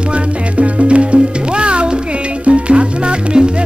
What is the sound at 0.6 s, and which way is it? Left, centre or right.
Music, right.